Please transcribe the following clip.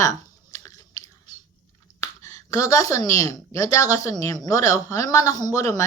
그 가수님, 여자 가수님 노래 얼마나 홍보를 많이.